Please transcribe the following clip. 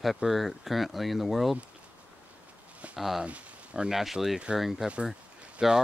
Pepper currently in the world, or naturally occurring pepper. There are